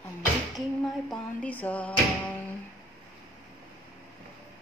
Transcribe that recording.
I'm making my pandesal.